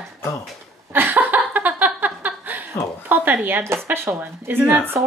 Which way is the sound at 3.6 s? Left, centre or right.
Right.